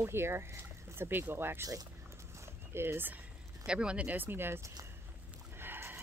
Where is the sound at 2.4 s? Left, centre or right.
Right.